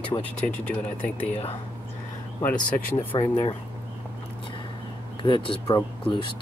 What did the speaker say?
Too much attention to it. I think they might have sectioned the frame there, because that just broke loose.